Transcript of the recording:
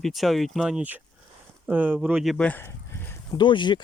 Обіцяють на ніч вроді би дощик.